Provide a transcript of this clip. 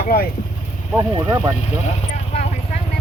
ร้อย บ่ฮู้เด้อบัดนี้เด้อ จะเว้าให้ฟังแหน่